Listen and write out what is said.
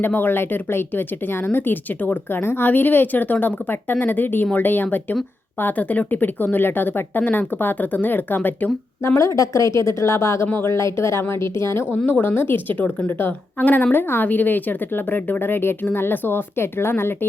ഇതിന്റെ മുകളിലായിട്ട് ഒരു പ്ലേറ്റ് വെച്ചിട്ട് ഞാനൊന്ന് തിരിച്ചിട്ട് കൊടുക്കുകയാണ്. ആവിയിൽ വേവിച്ചെടുത്തോണ്ട് നമുക്ക് പെട്ടെന്ന് തന്നെ ഇത് ഡീമോൾഡ് ചെയ്യാൻ പറ്റും. പാത്രത്തിൽ ഒട്ടിപ്പിടിക്കൊന്നുമില്ല കേട്ടോ. അത് പെട്ടെന്ന് തന്നെ നമുക്ക് പാത്രത്തിൽ നിന്ന് എടുക്കാൻ പറ്റും. നമ്മൾ ഡെക്കറേറ്റ് ചെയ്തിട്ടുള്ള ആ ഭാഗം മുകളിലായിട്ട് വരാൻ വേണ്ടിയിട്ട് ഞാൻ ഒന്നുകൂടെ ഒന്ന് തിരിച്ചിട്ട് കൊടുക്കുന്നുണ്ട് കേട്ടോ. അങ്ങനെ നമ്മൾ ആവിയിൽ വേവിച്ചെടുത്തിട്ടുള്ള ബ്രെഡ് ഇവിടെ റെഡി ആയിട്ടുണ്ട്. നല്ല സോഫ്റ്റ് ആയിട്ടുള്ള നല്ല